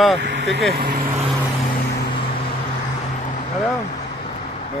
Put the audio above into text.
Sige. Ano?